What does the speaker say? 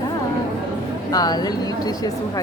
Ale liczy się, słuchajcie.